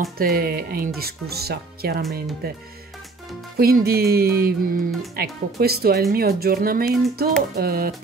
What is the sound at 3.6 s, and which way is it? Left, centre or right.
Speech, right.